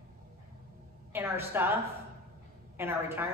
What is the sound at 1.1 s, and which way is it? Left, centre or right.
Speech, centre.